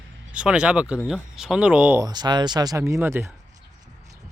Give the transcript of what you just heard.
손에 잡았거든요. 손으로 살살살 밀면 돼요.